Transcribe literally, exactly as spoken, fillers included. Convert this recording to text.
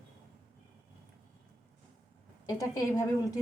এটাকে এইভাবে উল্টে।